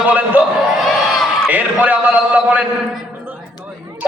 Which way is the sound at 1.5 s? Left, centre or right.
Right.